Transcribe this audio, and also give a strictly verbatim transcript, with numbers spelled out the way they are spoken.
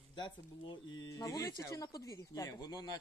Де це було і. На вулиці чи на подвір'ї в тебе? Ні, воно.